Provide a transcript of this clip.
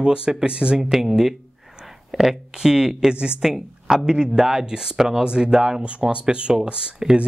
Você precisa entender é que existem habilidades para nós lidarmos com as pessoas.